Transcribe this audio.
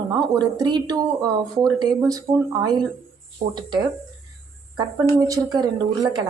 ஒரு 3 to 4 table spoon oil போட்டுட்டு cut பண்ணி வச்சுருக்க 2 உருளைக்கிழங்கு.